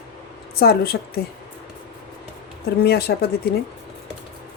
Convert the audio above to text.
चालू शकते. तर मी अशा पद्धतीने.